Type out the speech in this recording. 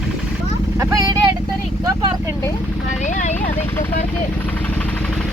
അപ്പൊ ഇവിടെ അടുത്തൊരു ഇക്കോ പാർക്ക് ഉണ്ട്. മഴയായി, അത് ഇക്കോ പാർക്ക്.